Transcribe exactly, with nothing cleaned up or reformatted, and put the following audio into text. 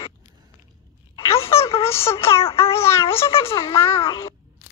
I think we should go, oh yeah, we should go to the mall.